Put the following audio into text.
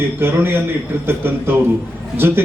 ಕರುಣೆಯನ್ನು ಇಟ್ಟಿರ್ತಕ್ಕಂಥವ್ರು. ಜೊತೆ.